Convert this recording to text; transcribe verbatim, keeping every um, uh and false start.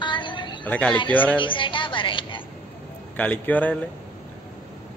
എടാ കളിക്ക് പറയല്ലേ, കളിക്ക് പറയല്ലേ.